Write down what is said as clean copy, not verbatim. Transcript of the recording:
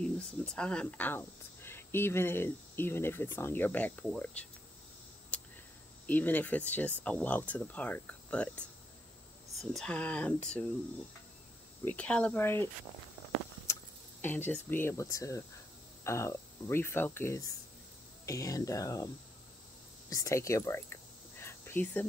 You some time out, even if it's on your back porch, even if it's just a walk to the park, but some time to recalibrate and just be able to refocus and just take your break. Peace and